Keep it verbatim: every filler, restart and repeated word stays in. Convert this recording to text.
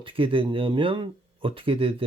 어떻게 됐냐면 어떻게.